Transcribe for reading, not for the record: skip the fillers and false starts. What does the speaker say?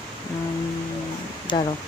দাঁড়াও।